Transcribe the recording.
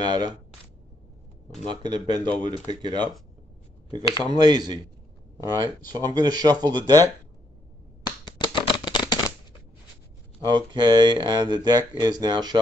Matter. I'm not going to bend over to pick it up because I'm lazy. All right, so I'm going to shuffle the deck. Okay, and the deck is now shuffled.